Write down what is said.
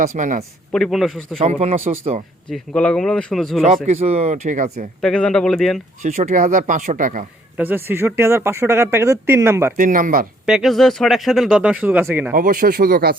Plus minus. পরিপূর্ণ সুস্থ সবল। সম্পূর্ণ সুস্থ। জি, গলা কমলা অনেক সুন্দর ঝুল আছে। সব কিছু ঠিক আছে। প্যাকেজ দামটা বলে দিয়েন। 66,500 টাকা। এটা হচ্ছে 66,500 টাকার প্যাকেজের 3 নাম্বার। 3 নাম্বার। প্যাকেজ ধরে ছয়টা একসাথে দরদামের সুযোগ আছে কিনা? অবশ্যই সুযোগ আছে।